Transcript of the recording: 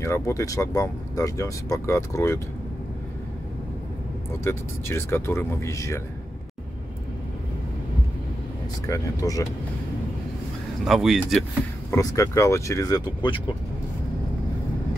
Не работает шлагбаум. Дождемся, пока откроют вот этот, через который мы въезжали. Скания тоже на выезде проскакала через эту кочку.